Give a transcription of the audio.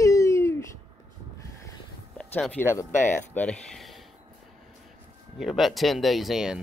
About time for you to have a bath, buddy. You're about 10 days in.